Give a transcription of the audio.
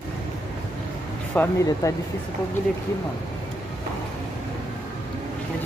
Família, tá difícil o bagulho aqui, mano. Tá.